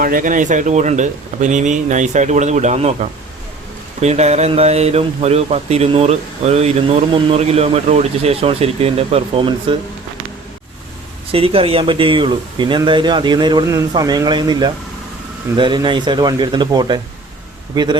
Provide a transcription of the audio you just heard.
മഴയൊക്കെ നൈസായിട്ട് പോയിട്ടുണ്ട്. അപ്പോൾ ഇനി നൈസായിട്ട് ഇവിടെ നിന്ന് വിടാൻ നോക്കാം. പിന്നെ ടയർ എന്തായാലും ഒരു 100-200, ഒരു 200-300 കിലോമീറ്റർ ഓടിച്ച ശേഷമാണ് ശരിക്കും ഇതിന്റെ പെർഫോമൻസ് ശരിക്കും അറിയാൻ പറ്റുകയുള്ളൂ. പിന്നെ എന്തായാലും അധികം നേരം ഇവിടെ നിന്ന് സമയം കളയുന്നില്ല. എന്തായാലും നൈസായിട്ട് വണ്ടി എടുത്തിട്ട് പോട്ടെ. അപ്പോൾ ഇത്ര.